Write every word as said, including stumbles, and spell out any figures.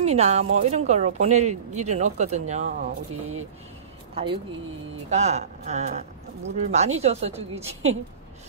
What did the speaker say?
이나 뭐 이런 거로 보낼 일은 없거든요. 우리 다육이가 아, 물을 많이 줘서 죽이지.